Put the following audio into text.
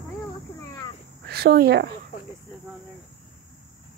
What are you looking at? So yeah. What the fungus is on there.